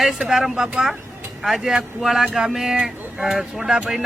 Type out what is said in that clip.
જય સદારામ બાપા. આજે આ કુવાડા ગામે સોડાભાઈ.